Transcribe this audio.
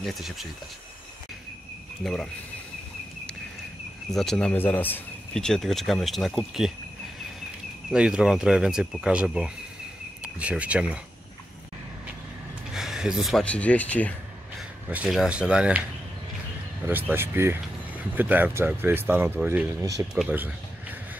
Nie chcę się przywitać. Dobra. Zaczynamy zaraz picie, tylko czekamy jeszcze na kubki. No i jutro wam trochę więcej pokażę, bo dzisiaj już ciemno. Jest 8:30. Właśnie idę na śniadanie. Reszta śpi. Pytałem wczoraj, o której stanął, to powiedzieli, że nie szybko, także.